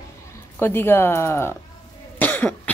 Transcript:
కొద్దిగా.